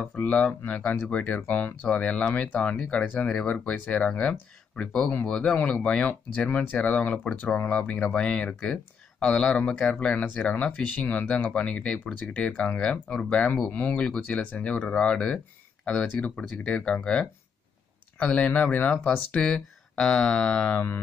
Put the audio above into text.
ஃபுல்லாக காஞ்சி போயிட்டே இருக்கும். ஸோ அதை எல்லாமே தாண்டி கடைசியாக அந்த ரிவருக்கு போய் சேராங்க. அப்படி போகும்போது அவங்களுக்கு பயம், ஜெர்மன்ஸ் யாராவது அவங்கள பிடிச்சிருவாங்களா அப்படிங்கிற பயம் இருக்குது. அதெல்லாம் ரொம்ப கேர்ஃபுல்லாக என்ன செய்கிறாங்கன்னா, ஃபிஷ்ஷிங் வந்து அங்கே பண்ணிக்கிட்டே பிடிச்சிக்கிட்டே இருக்காங்க. ஒரு பேம்பு மூங்கில் குச்சியில் செஞ்ச ஒரு ராடு, அதை வச்சுக்கிட்டு பிடிச்சிக்கிட்டே இருக்காங்க. அதில் என்ன அப்படின்னா, ஃபஸ்ட்டு